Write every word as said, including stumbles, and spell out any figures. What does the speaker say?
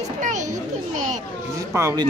He's not eating it. This is probably.